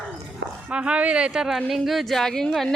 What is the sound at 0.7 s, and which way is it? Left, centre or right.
Speech, centre.